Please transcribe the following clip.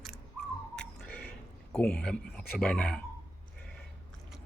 กุ้งครับสบายนาง